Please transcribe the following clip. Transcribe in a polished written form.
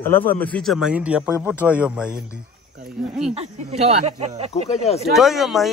Alafu ameficha mahindi hapo, hebu toa hiyo mahindi. Toa. Toa hiyo mahindi.